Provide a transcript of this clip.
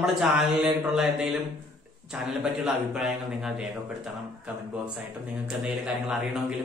നമ്മുടെ ചാനലിലേക്കുള്ള എന്തെങ്കിലും ചാനലിനെ പറ്റിയുള്ള അഭിപ്രായങ്ങൾ നിങ്ങൾ രേഖപ്പെടുത്തണം കമന്റ് ബോക്സ് ആയിട്ടും. നിങ്ങൾക്ക് എന്തെങ്കിലും കാര്യങ്ങൾ അറിയണമെങ്കിലും.